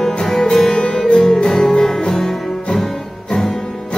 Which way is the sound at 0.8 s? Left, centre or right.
Left.